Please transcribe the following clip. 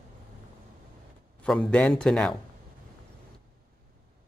From then to now.